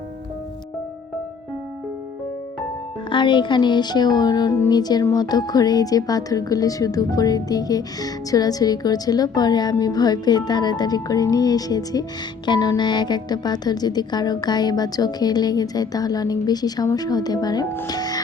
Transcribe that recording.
আর এখানে এসে ওর নিজের মতো করে এই যে পাথরগুলো শুধু উপরের দিকে ছোড়াছুড়ি করছিল। পরে আমি ভয় পেয়ে তাড়াতাড়ি করে নিয়ে এসেছি, কেননা এক একটা পাথর যদি কারো গায়ে বা চোখে লেগে যায় তাহলে অনেক বেশি সমস্যা হতে পারে।